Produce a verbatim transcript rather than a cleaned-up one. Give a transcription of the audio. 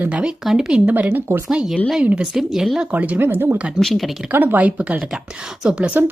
இருந்தாவே கண்டிப்பாக இந்த மாதிரியான கோர்ஸ்லாம் எல்லா யூனிவர்சிட்டியும் எல்லா காலேஜிலுமே வந்து உங்களுக்கு அட்மிஷன் கிடைக்கிறதுக்கான வாய்ப்புகள் இருக்கு. So plus one.